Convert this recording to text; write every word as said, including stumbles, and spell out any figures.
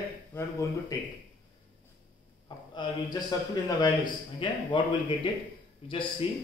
We are going to take. Uh, you just substitute in the values. Okay, what will get it? You just see.